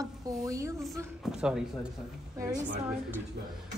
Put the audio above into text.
Boys. Sorry, sorry, sorry. Very sorry.